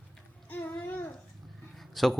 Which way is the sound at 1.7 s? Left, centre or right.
Centre.